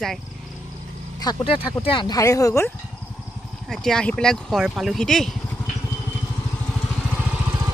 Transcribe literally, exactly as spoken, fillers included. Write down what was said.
যায়। থাকোঁতে থাকোঁতে আন্ধাৰে হৈ গ'ল। এতিয়া আহি পেলাই ঘৰ পালোহি দেই।